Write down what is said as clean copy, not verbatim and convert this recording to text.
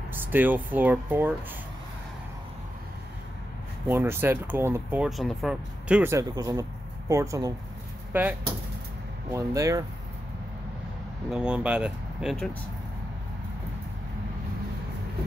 Steel floor porch. One receptacle on the porch on the front, two receptacles on the porch on the back, one there, and then one by the entrance.